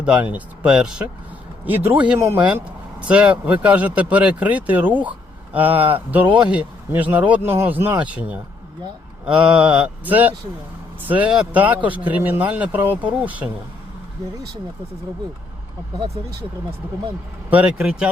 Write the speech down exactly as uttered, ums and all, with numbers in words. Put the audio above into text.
Відповідальність. Перше. І другий момент, це, ви кажете, перекрити рух а, дороги міжнародного значення. Я є А, це, рішення, це також кримінальне правопорушення. Є рішення, хто це зробив. Вам показати це рішення, принести документ. Перекриття.